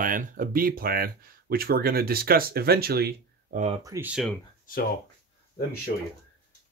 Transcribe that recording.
A B plan, which we're going to discuss eventually pretty soon. So let me show you.